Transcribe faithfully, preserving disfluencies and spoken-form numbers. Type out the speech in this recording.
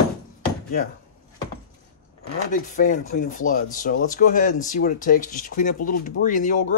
Yeah. I'm not a big fan of cleaning floods, so let's go ahead and see what it takes just to clean up a little debris in the old garage.